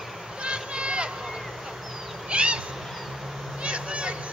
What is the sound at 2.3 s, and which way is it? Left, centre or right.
Owl, right.